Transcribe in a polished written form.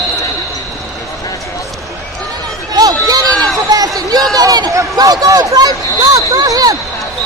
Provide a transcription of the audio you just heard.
Go, get in it, Sebastian. You get in it. Go, go, drive. Go, throw him.